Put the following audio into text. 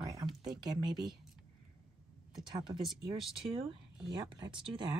All right, I'm thinking maybe the top of his ears too. Yep, let's do that.